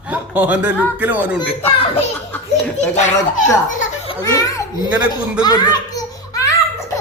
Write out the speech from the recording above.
ഓന്റെ ലുക്കിൽ ഓനുണ്ട്. കറക്റ്റാ. അത് ഇങ്ങനെ കുന്തും കൊണ്ട്.